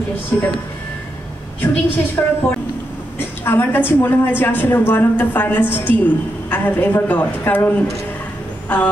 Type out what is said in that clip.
এসেছিলেন। শুটিং শেষ করার পর আমার কাছে মনে হয় যে আসলে one of the finest team I have ever got, কারণ।